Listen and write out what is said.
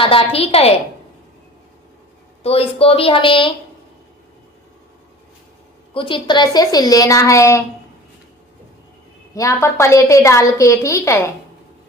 ज़्यादा, ठीक है। तो इसको भी हमें कुछ इस तरह से सिल लेना है, यहाँ पर पलेटें डाल के, ठीक है।